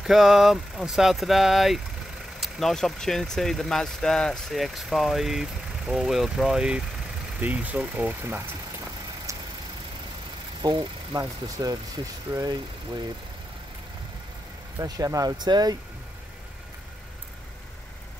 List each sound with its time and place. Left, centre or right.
0.0 s speech: centre
7.3 s speech: right
9.3 s vehicle: right
10.6 s speech: right
11.1 s speech: right
14.8 s speech: right